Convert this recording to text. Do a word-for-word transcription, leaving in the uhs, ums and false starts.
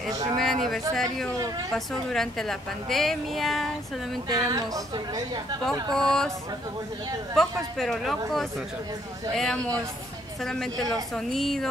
El primer aniversario pasó durante la pandemia, solamente éramos pocos, pocos pero locos, éramos solamente los sonidos.